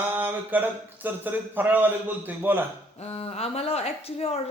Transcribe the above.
आम्ही कडक चरचरीत फराळवालेच बोलतोय, बोला. आम्हाला ॲक्च्युली ऑर्डर.